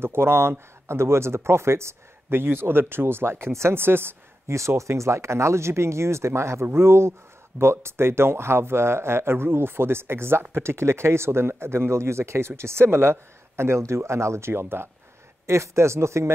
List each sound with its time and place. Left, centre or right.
0.0 s speech: right
4.5 s speech: right
15.4 s speech: right